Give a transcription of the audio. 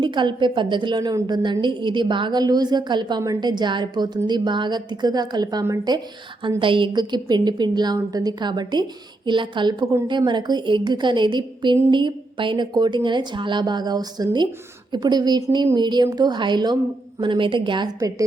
కలిపే పద్ధతిలోనే ఉంటుందండి. ఇది బాగా లూజ్గా కలిపామంటే జారిపోతుంది, బాగా తిక్కగా కలిపామంటే అంత ఎగ్గుకి పిండి పిండిలా ఉంటుంది. కాబట్టి ఇలా కలుపుకుంటే మనకు ఎగ్గుకి అనేది పిండి పైన కోటింగ్ అనేది చాలా బాగా వస్తుంది. ఇప్పుడు వీటిని మీడియం టు హైలో మనమైతే గ్యాస్ పెట్టి.